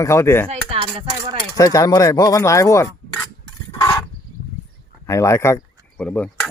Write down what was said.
เขาเตี๋ย ใส่จานก็ใส่บ่ได้ ใส่จานบ่ได้เพราะมันหลายโพด ให้หลายคักบ่ได้เบิ่ง